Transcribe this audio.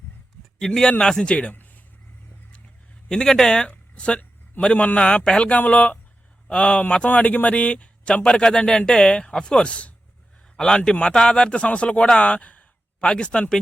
ఇండియాని నాశనం చేయడం. ఎందుకంటే సరే, మరి మొన్న పెహల్గామ్లో మతం అడిగి మరి చంపారు కదండి అంటే, అఫ్కోర్స్ అలాంటి మత ఆధారిత సంస్థలు కూడా పాకిస్తాన్.